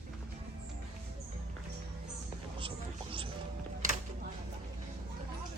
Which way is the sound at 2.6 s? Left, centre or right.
Centre.